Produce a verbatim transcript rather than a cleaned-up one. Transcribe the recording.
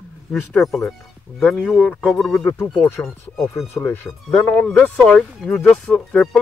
You staple it. Then you are covered with the two portions of insulation. Then on this side, you just staple.